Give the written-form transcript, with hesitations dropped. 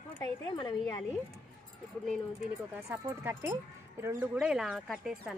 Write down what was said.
Support అయితే మనం ఇవ్వాలి. ఇప్పుడు నేను దీనికి ఒక సపోర్ట్ కట్టి రెండు కూడా ఇలా కట్టేస్తాను.